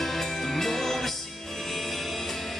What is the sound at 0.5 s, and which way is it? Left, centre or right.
Music, centre.